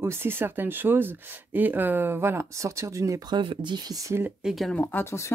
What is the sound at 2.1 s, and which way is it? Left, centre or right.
Speech, right.